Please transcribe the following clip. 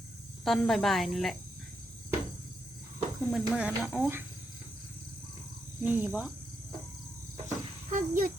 ตอนบ่ายๆ นี่แหละ คือมืดๆ เนาะ โอ้ มีบ่ หยุด